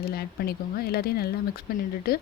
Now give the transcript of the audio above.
அதில் ஆட் பண்ணிக்கோங்க. எல்லாத்தையும் நல்லா மிக்ஸ் பண்ணிவிட்டுட்டு.